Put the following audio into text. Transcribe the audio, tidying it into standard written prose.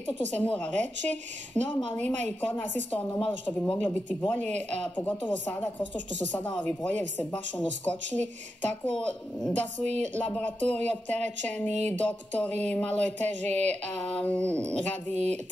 To se mora reći. Normalno ima i kod nas isto ono malo što bi moglo biti bolje, pogotovo sada, kroz to što su sada ovi brojevi se baš ono skočili, tako da su i laboratoriji opterećeni, doktori, malo je teže radi.